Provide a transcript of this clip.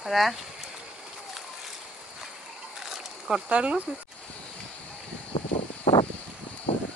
Para cortarlos.